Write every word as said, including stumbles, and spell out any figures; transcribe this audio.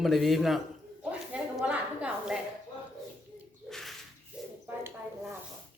มันได้วีพี่น้อง โอ๊ยยังไงกับหัวหลานคือเก่าแหละ ไปไปลาก่อน